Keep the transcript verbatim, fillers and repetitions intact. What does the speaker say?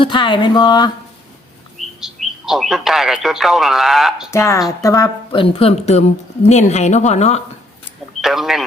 สุดท้ายแม่นบ่ ของสุดท้ายก็ชุดเก่านั่นละ จ้าแต่ว่าเอิ่นเพิ่มเติมเน้นให้เนาะพ่อเนาะ เติมเน้น